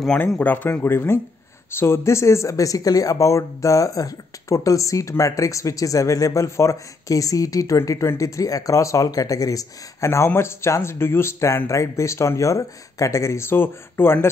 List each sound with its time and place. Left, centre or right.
0.4 s speech: left